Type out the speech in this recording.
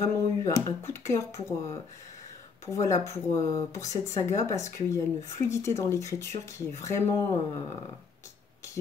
Vraiment eu un coup de cœur pour cette saga parce qu'il y a une fluidité dans l'écriture qui est vraiment